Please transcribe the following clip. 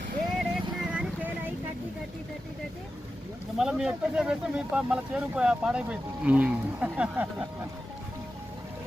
ఏడేసినా కానీ ఫెయిల్ అయ్యి కట్టి కట్టి కట్టి కట్టి. మళ్ళీ మీ ఎక్కువసేపు వేస్తే మీ మళ్ళీ చేను పాడైపోయింది.